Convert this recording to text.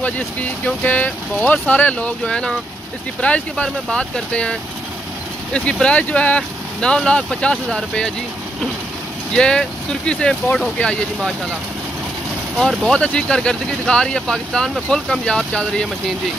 जी इसकी, क्योंकि बहुत सारे लोग जो है ना इसकी प्राइस के बारे में बात करते हैं। इसकी प्राइस जो है 9,50,000 रुपये है जी। ये तुर्की से इंपोर्ट होके आई है जी माशाल्लाह, और बहुत अच्छी कारकर्दगी दिखा रही है। पाकिस्तान में फुल कामयाब चल रही है मशीन जी।